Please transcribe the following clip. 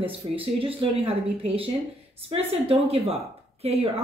For you. So you're just learning how to be patient. Spirit said, don't give up. Okay, you're